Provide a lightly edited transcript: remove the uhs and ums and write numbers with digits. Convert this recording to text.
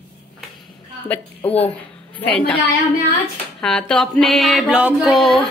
वो फैंटा। मजा आया हमें आज। हाँ, तो अपने ब्लॉग को।